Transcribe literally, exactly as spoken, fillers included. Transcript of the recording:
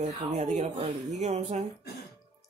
Because we had to get up early. You get what I'm saying?